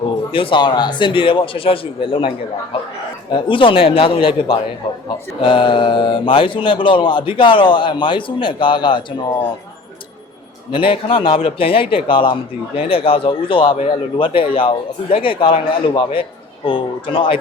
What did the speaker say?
ဟိုသရုပ်ဆောင်ရတာအဆင်ပြေတယ်ပေါ့၊ရှော့ရှော့ရှူပဲလုပ်နိုင်ခဲ့ပါတယ်ဟုတ်အဲဦးစောနဲ့အများဆုံးရိုက်ဖြစ်ပါတယ်ဟုတ်ဟုတ်အဲမာကြီးစုနဲ့ဘလော့တော့အဓိကတော့အဲမာကြီးစုနဲ့ကားကကျွန်တော်နည်းနည်းခဏနားပြီးတော့ပြန်ရိုက်တဲ့ကားလားမသိဘူး။ပြန်ရိုက်တဲ့ကားဆိုတော့ဦးစောကပဲအဲ့လိုလိုအပ်တဲ့အရာကိုအခုရိုက်ခဲ့ကားတိုင်းလည်းအဲ့လိုပါပဲ။ဟိုကျွန်တော်